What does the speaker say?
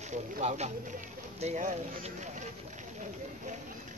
Bao đỏ. Đây á.